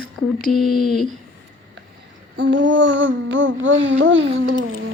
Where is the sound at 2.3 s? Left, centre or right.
Right.